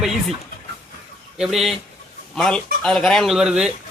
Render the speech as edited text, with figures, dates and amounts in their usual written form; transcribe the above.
Easy. எப்படி மணல் அதில் கரையான்கள் வருது.